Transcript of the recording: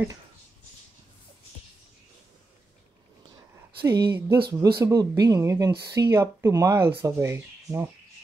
See this visible beam, you can see up to miles away, you know.